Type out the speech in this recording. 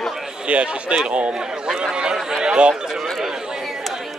Yeah, she stayed home. Well,